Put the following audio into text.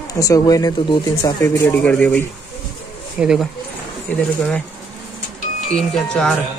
अशोक भाई ने तो 2-3 साफे भी रेडी कर दिए भाई। ये देखो इधर का है 3 क्या 4।